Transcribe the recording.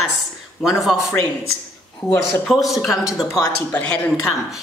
Us, one of our friends who was supposed to come to the party but hadn't come.